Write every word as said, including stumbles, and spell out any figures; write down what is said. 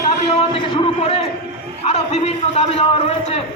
দাবি দেওয়া থেকে শুরু করে আরো বিভিন্ন দাবি দেওয়া রয়েছে।